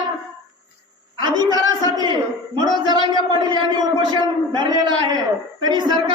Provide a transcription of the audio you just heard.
अधिकारासाठी मनोज जरांगे पाटील यांनी उपोषण धरलेलं आहे, तरी सरकार.